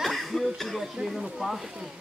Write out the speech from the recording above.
Se eu tiver aqui ainda no parque.